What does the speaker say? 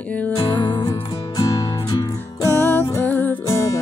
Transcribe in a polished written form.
Your love. Love, love, love.